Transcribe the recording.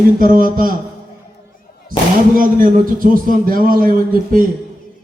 తర్వాత స్లాబ్ కాదు, నేను వచ్చి చూస్తాను దేవాలయం అని చెప్పి.